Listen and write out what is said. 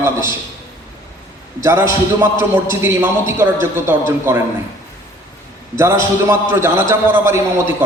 বাংলাদেশে যারা শুধুমাত্র মসজিদের ইমামতি করার যোগ্যতা অর্জন করেন নাই, যারা শুধুমাত্র জানাজা পড়াবার ইমামতি।